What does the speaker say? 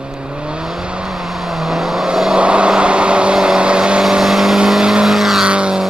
(no speech)